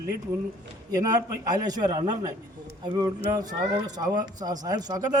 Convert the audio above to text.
Late होऊन येणार, पण आल्याशिवाय राहणार नाही. आम्ही म्हटलं, साहेब, साहेब स्वागत आहे.